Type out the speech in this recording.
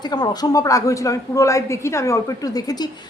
থেকে আমার অসম্ভব রাগ হয়েছিল। আমি পুরো লাইভ দেখি না, আমি অল্প একটু দেখেছি।